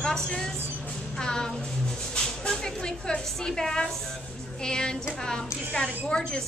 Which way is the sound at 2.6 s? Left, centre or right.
Centre.